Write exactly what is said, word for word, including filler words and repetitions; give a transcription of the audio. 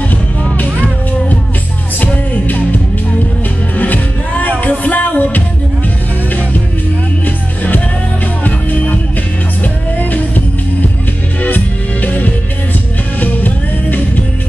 Hold me close, sway me more. Like a flower bending in the breeze, bend with me, sway with ease. When we dance, you have a way with me.